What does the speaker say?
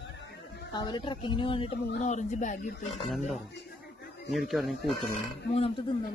അവര് ട്രക്കിങ്ങിന് വേണ്ടിട്ട് 3 ഓറഞ്ച് ബാഗ് എടുത്ത് വെച്ചിട്ടുണ്ട്. രണ്ടോറഞ്ച് ഇനി ഒരിക്കൽ പറഞ്ഞ കൂട്ടണം. മൂന്നാമത്തെ തിന്നു.